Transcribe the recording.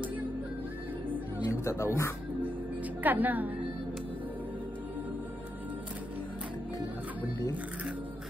Ini aku tak tahu. Chicken lah. Apa benda?